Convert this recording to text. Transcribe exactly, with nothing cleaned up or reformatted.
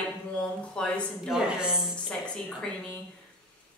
Warm, close, indulgent, Yes. sexy, creamy.